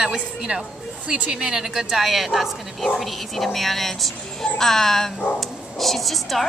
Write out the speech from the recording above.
With, you know, flea treatment and a good diet, that's going to be pretty easy to manage. She's just dark.